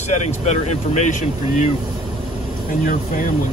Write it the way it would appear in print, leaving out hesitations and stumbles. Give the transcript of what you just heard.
Settings, better information for you and your family.